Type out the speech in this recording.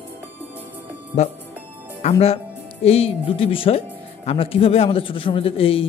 বা আমরা এই দুটি বিষয় আমরা কিভাবে আমাদের ছোটো সোনামণিদের এই